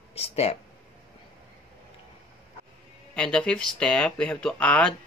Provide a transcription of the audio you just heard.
Step. And the fifth step, we have to add